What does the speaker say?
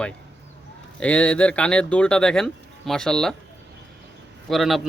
ভাই। এদের কানের দুলটা দেখেন, মাশাল্লাহ করেন।